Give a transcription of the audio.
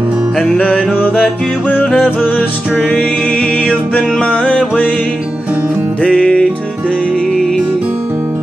And I know that you will never stray. You've been my way from day to day.